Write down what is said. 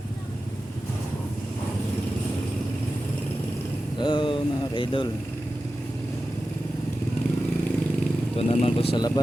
Hello mga ka-idol. Ito naman ko sa labas.